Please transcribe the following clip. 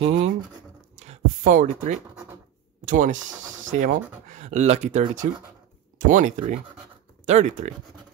43, 27, lucky 32, 23, 33.